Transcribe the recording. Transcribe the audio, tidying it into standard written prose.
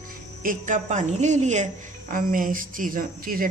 1 cup पानी ले लिया है। अब मैं इस चीज़ें।